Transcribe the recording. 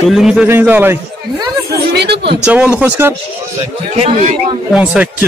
Qo'lingiz desangiz olay. Suzmaydi bu. Necha bo'ldi qo'chqor? 18.